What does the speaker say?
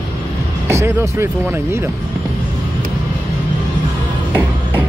Save those three for when I need them.